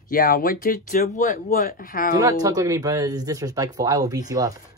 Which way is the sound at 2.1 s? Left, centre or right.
Centre.